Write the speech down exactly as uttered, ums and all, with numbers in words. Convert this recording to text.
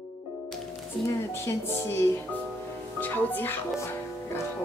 今天的天气超级好，然后。